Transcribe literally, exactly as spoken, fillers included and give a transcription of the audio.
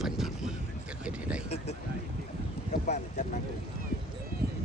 ฝันที่ดีอยากเฮ็ดให้ได้ กลับบ้านจัดหนักเลย